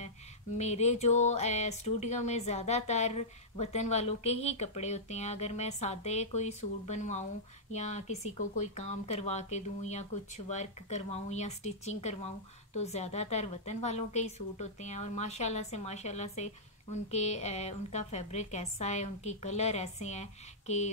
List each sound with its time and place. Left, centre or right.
0.6 s speech: centre